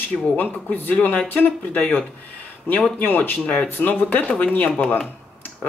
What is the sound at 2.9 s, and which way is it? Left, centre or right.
Speech, left.